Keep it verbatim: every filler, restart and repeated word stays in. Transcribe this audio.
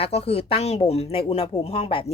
ก็คือตั้งบ่มในอุณหภูมิห้องแบบนี้